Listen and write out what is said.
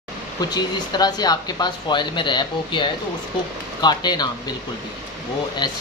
कुछ चीज़ इस तरह से आपके पास फॉइल में रैप हो गया है तो उसको काटे ना बिल्कुल भी, वो ऐसे।